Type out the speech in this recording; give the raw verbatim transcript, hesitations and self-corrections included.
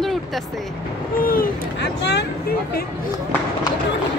উঠতেছে।